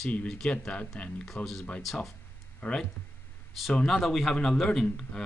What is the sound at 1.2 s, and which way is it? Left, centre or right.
A man's voice, centre.